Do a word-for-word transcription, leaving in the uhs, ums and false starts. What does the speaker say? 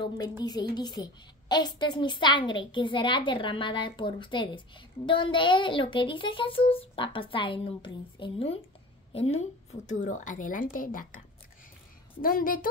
Lo bendice y dice: esta es mi sangre que será derramada por ustedes. Donde lo que dice Jesús va a pasar en un, en un, en un futuro adelante de acá. Donde